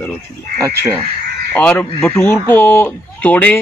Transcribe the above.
होती है। अच्छा। और बटूर को तोड़े।